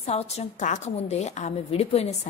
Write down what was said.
సంవత్సరం కాకముందే ఆమె విడిపోయిన.